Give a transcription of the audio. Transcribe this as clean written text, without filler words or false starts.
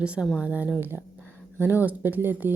ഒരു സമാധാനവുമില്ല. അങ്ങനെ ഹോസ്പിറ്റലിലെത്തി.